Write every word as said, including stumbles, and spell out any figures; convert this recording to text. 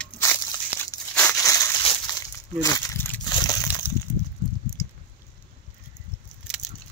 ये देखो।